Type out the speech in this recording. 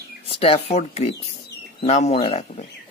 Stafford Cripps, নাম মনে রাখবে।